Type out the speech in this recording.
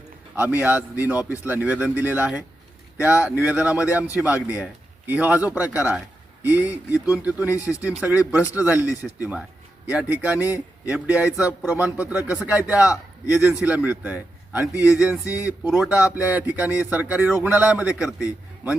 आम्ही आज डीन ऑफिसला निवेदन दिलेलं आहे. त्या निवेदनामध्ये आमची मागणी आहे की हा जो प्रकार आहे, ही इथून तिथून ही सिस्टीम सगळी भ्रष्ट झालेली सिस्टीम आहे. या ठिकाणी FDIचं प्रमाणपत्र कसं काय त्या एजन्सीला मिळतं आहे आणि ती एजन्सी पुरवठा आपल्या या ठिकाणी सरकारी रुग्णालयामध्ये करते म्हणजे.